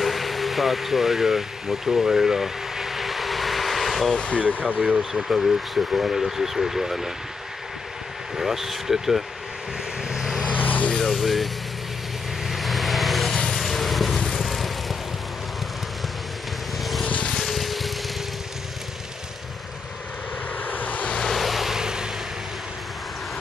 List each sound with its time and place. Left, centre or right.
0.0 s vehicle: centre
4.7 s speech: centre
5.1 s speech: centre
8.4 s speech: centre
10.0 s vehicle: centre
10.5 s vehicle: left
11.1 s speech: centre
12.4 s vehicle: centre
17.4 s vehicle: centre
20.6 s vehicle: left
21.2 s vehicle: centre